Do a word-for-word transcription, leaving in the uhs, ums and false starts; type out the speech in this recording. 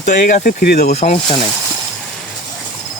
তো এই গাছে ফিরিয়ে দেবো, সমস্যা নাই।